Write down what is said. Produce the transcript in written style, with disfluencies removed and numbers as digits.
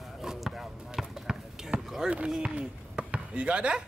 Can't guard me. You got that?